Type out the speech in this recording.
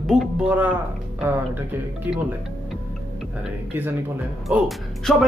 বুক ভরা, এটাকে কি বলে, আরে কি জানি বলে, ও সবাই।